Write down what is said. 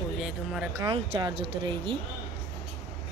हो जाएगा हमारा काम, चार्ज होते रहेगी।